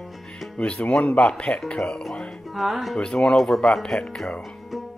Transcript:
It was the one by Petco. Huh? It was the one over by Petco.